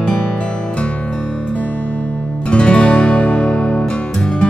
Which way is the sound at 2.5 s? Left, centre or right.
Left.